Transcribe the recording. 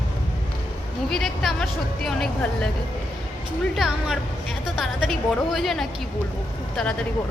Movie দেখতে আমার সত্যি অনেক ভালো লাগে। চুলটা আমার এত তাড়াতাড়ি বড় হয়ে যায় না, কি বলবো, খুব তাড়াতাড়ি বড়।